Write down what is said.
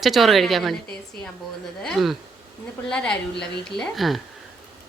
ചോറ് കഴിക്കാൻ വേണ്ടി ടേസ്റ്റ് ചെയ്യാൻ പോകുന്നത്. ഇന്ന് പിള്ളേരാരുമില്ല വീട്ടില്. ആ.